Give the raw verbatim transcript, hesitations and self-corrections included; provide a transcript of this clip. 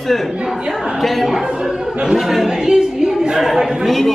Can mini.